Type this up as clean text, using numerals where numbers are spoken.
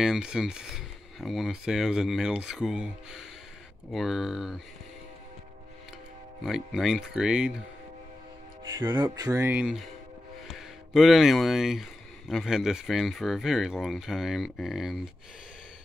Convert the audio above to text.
Since I want to say I was in middle school or like ninth grade. Shut up, train. But anyway, I've had this fan for a very long time, and